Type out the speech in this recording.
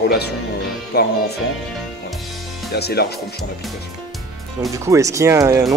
Relation parent-enfant. Voilà. C'est assez large comme champ d'application. Donc du coup, est-ce qu'il y a un